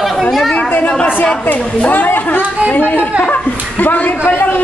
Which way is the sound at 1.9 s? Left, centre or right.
Left.